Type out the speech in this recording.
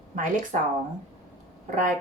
หมายเลข2ราย